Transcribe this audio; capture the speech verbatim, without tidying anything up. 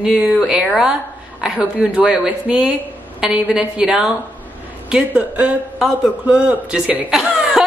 New era. I hope you enjoy it with me. And even if you don't, get the F out the club. Just kidding.